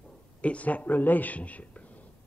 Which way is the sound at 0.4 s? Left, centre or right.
Left.